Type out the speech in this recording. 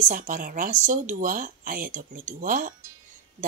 Kisah Para Rasul 2 ayat 22.